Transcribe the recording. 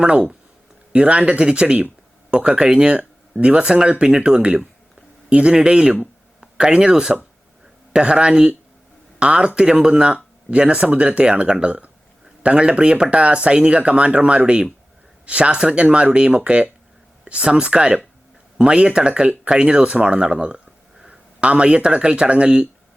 ആക്രമണവും ഇറാന്റെ തിരിച്ചടിയും ഒക്കെ കഴിഞ്ഞ് ദിവസങ്ങൾ പിന്നിട്ടുവെങ്കിലും ഇതിനിടയിലും കഴിഞ്ഞ ദിവസം ടെഹ്റാനിൽ ആർത്തിരമ്പുന്ന ജനസമുദ്രത്തെയാണ് കണ്ടത്. തങ്ങളുടെ പ്രിയപ്പെട്ട സൈനിക കമാൻഡർമാരുടെയും ശാസ്ത്രജ്ഞന്മാരുടെയുമൊക്കെ സംസ്കാരം മയ്യത്തടക്കൽ കഴിഞ്ഞ ദിവസമാണ് നടന്നത്. ആ മയ്യത്തടക്കൽ ചടങ്ങിൽ